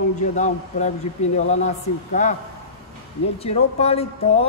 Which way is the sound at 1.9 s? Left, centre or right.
Left.